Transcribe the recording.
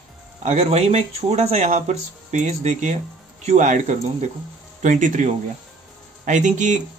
अगर वही मैं एक छोटा सा यहाँ पर स्पेस देके Q add कर दूँ, देखो 23 हो गया। I think कि।